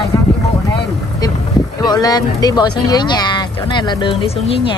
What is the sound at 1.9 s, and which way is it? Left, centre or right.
Speech, centre.